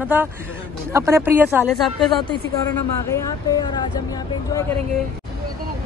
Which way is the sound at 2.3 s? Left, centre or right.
Centre.